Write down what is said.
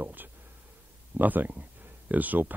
Nothing is so.